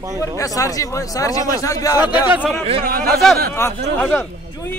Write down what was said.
ہے سر جی، سر جی، وۄنۍ چھِ حظ بیٛاکھ۔ اظہر، اظہر۔